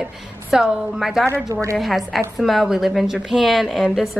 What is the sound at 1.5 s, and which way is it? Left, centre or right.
Speech, right.